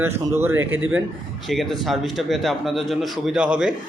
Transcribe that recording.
সুন্দর করে রেখে দিবেন, সেক্ষেত্রে সার্ভিসটা পেতে আপনাদের জন্য সুবিধা হবে।